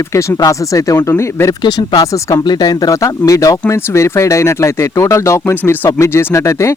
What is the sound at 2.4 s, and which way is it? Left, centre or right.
Speech, left.